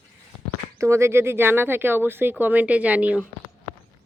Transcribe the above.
তোমাদের যদি জানা থাকে অবশ্যই কমেন্টে জানিও।